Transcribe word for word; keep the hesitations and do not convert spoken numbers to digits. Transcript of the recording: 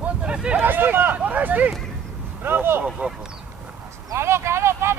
Ορέστη! Μπράβο! Καλό, καλό, πάμε!